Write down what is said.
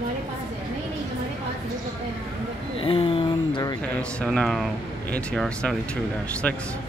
And there we go. So now ATR 72-6.